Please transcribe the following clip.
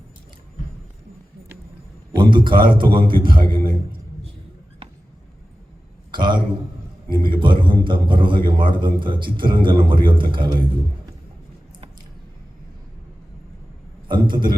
ಒಂದು ಕಾರ್ ತಗೊಂತಿದ್ದ ಹಾಗೇನೆ ಕಾರು ನಿಮಗೆ ಬರೋ ಹಾಗೆ ಮಾಡಿದಂಥ ಚಿತ್ರರಂಗನ ಮರೆಯುವಂಥ ಕಾಲ ಇದು. ಅಂಥದ್ರಲ್ಲಿ.